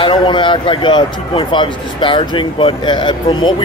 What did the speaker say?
I don't want to act like 2.5 is disparaging, but from what we